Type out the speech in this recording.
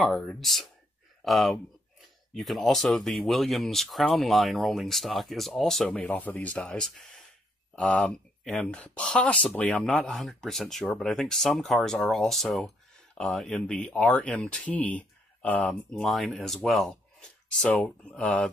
Cards. You can also, the Williams Crownline rolling stock is also made off of these dies. And possibly, I'm not 100% sure, but I think some cars are also in the RMT line as well. So